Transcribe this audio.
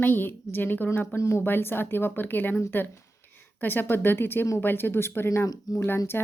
नाही आहे, जेणेकरून आपण मोबाईलचा अतिवापर केल्यानंतर कशा पद्धतीचे मोबाईलचे दुष्परिणाम मुलांच्या.